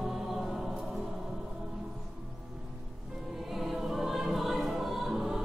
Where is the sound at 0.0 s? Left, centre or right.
Centre.